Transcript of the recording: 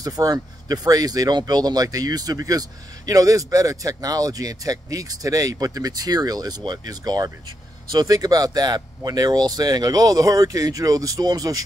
The phrase, they don't build them like they used to, because, you know, there's better technology and techniques today, but the material is what is garbage. So think about that when they were all saying, like, oh, the hurricanes, you know, the storms are